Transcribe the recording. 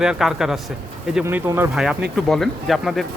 আর কার কার আছে? এই যে উনি তো ওনার ভাই, আপনি একটু বলেন যে আপনাদের।